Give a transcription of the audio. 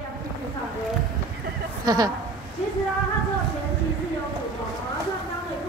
继续唱歌。其实啊，它只有前期是有骨头，然后像刚刚的。